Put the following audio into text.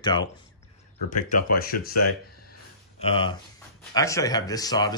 Out, or picked up, I should say. Actually, I have this saw.